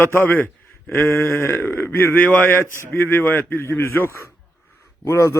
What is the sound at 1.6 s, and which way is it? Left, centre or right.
A man's voice, left.